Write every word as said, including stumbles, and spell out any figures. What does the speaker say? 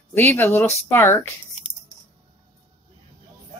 Leave a little spark.